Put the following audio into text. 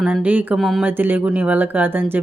అండి. ఇక మా అమ్మ అయితే లేకు నీ వల్ల కాదని చెప్పి.